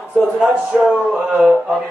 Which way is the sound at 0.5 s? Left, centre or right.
Right.